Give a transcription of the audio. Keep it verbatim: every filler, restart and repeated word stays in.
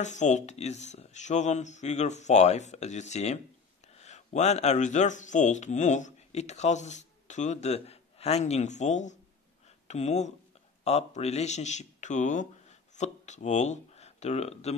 Fault is shown figure five, as you see. When a reserve fault moves, it causes to the hanging wall to move up relationship to footwall. The, the